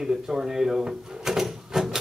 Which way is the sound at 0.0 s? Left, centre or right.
Centre.